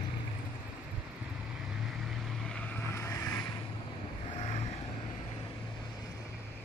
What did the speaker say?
(no speech)